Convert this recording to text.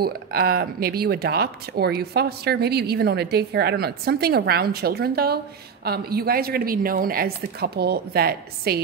Maybe you adopt or you foster, maybe you even own a daycare. I don't know. It's something around children though. You guys are going to be known as the couple that